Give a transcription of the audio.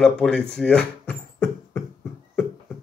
La polizia.